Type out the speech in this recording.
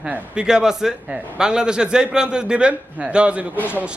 Pick up আছে। বাংলাদেশে যেই প্রান্তে নেবেন দেওয়া যাবে, কোনো সমস্যা।